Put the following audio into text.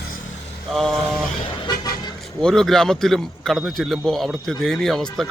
ഓരോ ഗ്രാമത്തിലും കടന്നു ചെല്ലുമ്പോൾ അവിടുത്തെ ദയനീയ അവസ്ഥ.